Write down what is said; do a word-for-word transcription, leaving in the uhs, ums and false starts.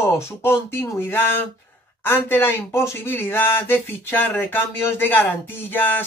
Su continuidad ante la imposibilidad de fichar recambios de garantías.